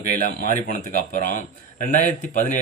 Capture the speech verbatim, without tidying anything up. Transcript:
கையில் மாறி போனதுக்கு அப்புறம் ரெண்டாயிரத்தி பதினேழு.